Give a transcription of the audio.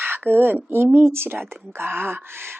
작은 이미지라든가.